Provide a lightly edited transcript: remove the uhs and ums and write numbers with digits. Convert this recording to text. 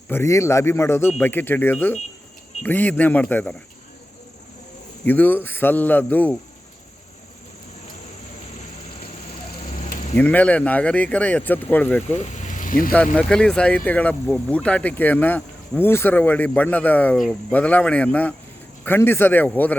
ಬರೀ ಲಾಬಿ ಮಾಡೋದು, ಬಕೆಟ್ ಹಿಡಿಯೋದು, ಬರೀ ಇದನ್ನೇ ಮಾಡ್ತಾಯಿದ್ದಾರೆ. ಇದು ಸಲ್ಲದು. ಇನ್ಮೇಲೆ ನಾಗರಿಕರೇ ಎಚ್ಚೆತ್ತುಕೊಳ್ಬೇಕು. ಇಂಥ ನಕಲಿ ಸಾಹಿತಿಗಳ ಬೂಟಾಟಿಕೆಯನ್ನು, ಊಸರವಳ್ಳಿ ಬಣ್ಣದ ಬದಲಾವಣೆಯನ್ನು ಖಂಡಿಸದೆ ಹೋದರೆ.